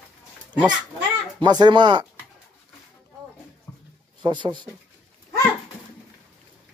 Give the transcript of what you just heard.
Mas, mas, ma. So, so, so.